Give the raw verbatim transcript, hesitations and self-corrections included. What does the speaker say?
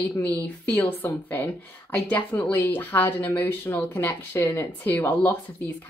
Me feel something. I definitely had an emotional connection to a lot of these